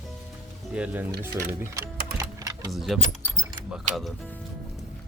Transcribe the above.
Diğerlerine de şöyle bir hızlıca bakalım.